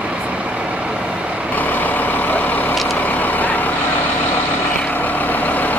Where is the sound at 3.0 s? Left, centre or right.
Left.